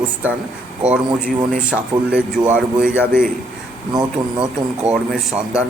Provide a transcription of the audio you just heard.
অবস্থান কর্মজীবনে সাফল্যের জোয়ার বয়ে যাবে। নতুন নতুন কর্মের সন্ধান।